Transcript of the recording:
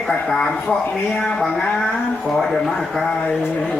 ก็ต๋าม เพราะเมียบ่งาม ขออย่ามาใก้